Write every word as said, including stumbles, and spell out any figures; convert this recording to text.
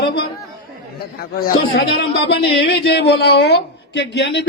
બરોબર? તો સદારામ બાપાની એવી જય બોલાવો કે જ્ઞાની.